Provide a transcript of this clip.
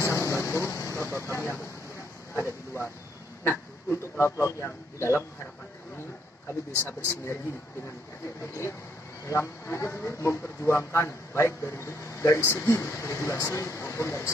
Membantu pelaut-pelaut kami yang ada di luar. Nah, untuk pelaut-pelaut yang di dalam, harapan kami bisa bersinergi dengan FPPI dalam memperjuangkan baik dari segi regulasi maupun dari